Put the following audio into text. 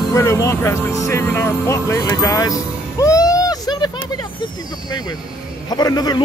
Willy Wonka has been saving our butt lately, guys. Ooh, 75, we got 50 to play with. How about another?